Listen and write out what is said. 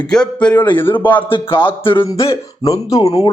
மிகப்பெரிய எதிர்பார்த்து காத்திருந்து நொந்து.